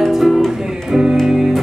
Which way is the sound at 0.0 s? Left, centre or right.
Centre.